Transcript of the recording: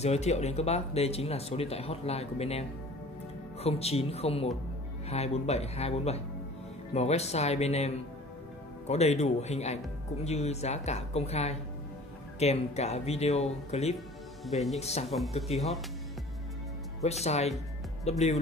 Giới thiệu đến các bác, đây chính là số điện thoại hotline của bên em, 0901 247 247. Và website bên em có đầy đủ hình ảnh cũng như giá cả công khai, kèm cả video clip về những sản phẩm cực kỳ hot. Website.